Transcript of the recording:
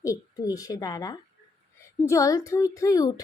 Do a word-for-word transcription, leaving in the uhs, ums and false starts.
একটু এসে দাঁড়া। জল থই থই।